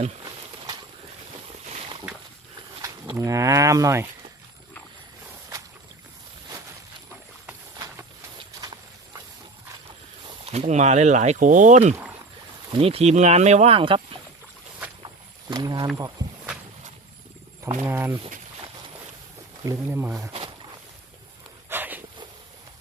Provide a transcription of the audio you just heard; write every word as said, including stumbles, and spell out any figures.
งามหน่อย มันต้องมาหลายๆคน วันนี้ทีมงานไม่ว่างครับ ทีมงานบอก ทำงาน เลยไม่ได้มา